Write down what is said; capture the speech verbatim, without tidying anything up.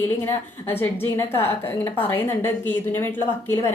ഇങ്ങനെ ജഡ്ജി ഇങ്ങനെ ഇങ്ങനെ പറയുന്നുണ്ട്, ഗീതുവിന് വേണ്ടിയിട്ടുള്ള വക്കീൽ.